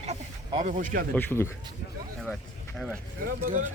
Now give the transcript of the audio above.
Abi hoş geldin. Hoş bulduk. Evet. Evet.